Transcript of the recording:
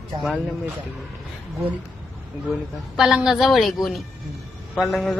मला नाही माहिती. गोणी. गोणी काय? पलंगाजवळ आहे गोणी. पलंग.